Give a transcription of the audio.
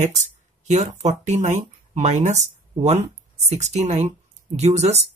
X. Here 49 minus 169 gives us